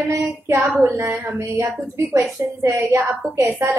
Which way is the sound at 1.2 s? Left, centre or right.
Right.